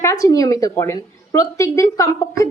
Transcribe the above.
কাজ নিয়মিত করেন। প্রত্যেকদিন কমপক্ষে।